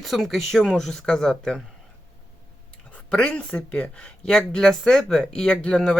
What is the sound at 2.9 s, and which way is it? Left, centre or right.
Speech, centre.